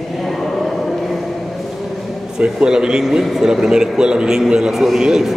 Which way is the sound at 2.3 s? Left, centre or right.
Centre.